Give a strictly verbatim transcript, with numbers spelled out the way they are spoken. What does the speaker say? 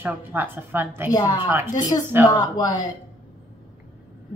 Showed lots of fun things. Yeah, in tchotchkes, this is so. not what.